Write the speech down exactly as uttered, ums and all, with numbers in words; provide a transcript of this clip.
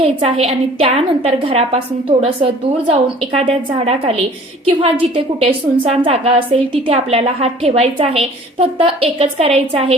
घ्यायचा आहे आणि त्यानंतर घरापासून थोडंसं दूर जाऊन एखाद्या झाडाखाली किंवा जिथे कुठे सुनसान जागा असेल तिथे आपल्याला हा ठेवायचा आहे. फक्त एकच करायचं आहे.